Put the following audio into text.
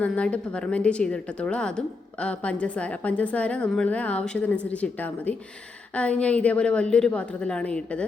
നന്നായിട്ട് ഫെർമെൻറ്റ് ചെയ്തിട്ടത്തുള്ളൂ. അതും പഞ്ചസാര നമ്മളുടെ ആവശ്യത്തിനനുസരിച്ച് ഇട്ടാൽ മതി. ഞാൻ ഇതേപോലെ വലിയൊരു പാത്രത്തിലാണ് ഇട്ടത്.